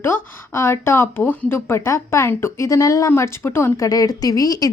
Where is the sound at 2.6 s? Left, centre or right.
Left.